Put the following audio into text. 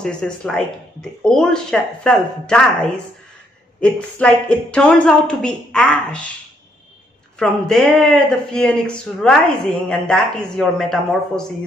Is like the old self dies. It's like it turns out to be ash. From there, the phoenix rising, and that is your metamorphosis.